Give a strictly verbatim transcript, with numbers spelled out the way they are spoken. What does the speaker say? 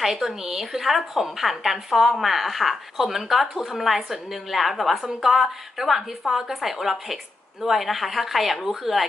ช้ตัวนี้คือถ้าผมผ่านการฟอกมาค่ะ ผมมันก็ถูกทำลายส่วนหนึ่งแล้ว แต่ว่าส้มก็ระหว่างที่ฟอกก็ใส่ Olaplex ด้วยนะคะ ถ้าใครอยากรู้คืออะไร